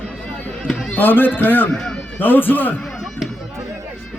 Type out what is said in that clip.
Ahmet Kayan. Davulcular.